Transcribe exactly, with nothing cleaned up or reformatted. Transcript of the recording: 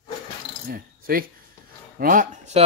Yeah, see? Right, so.